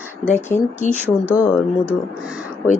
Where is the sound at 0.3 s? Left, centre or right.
Centre.